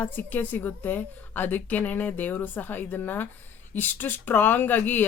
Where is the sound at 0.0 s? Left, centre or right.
Left.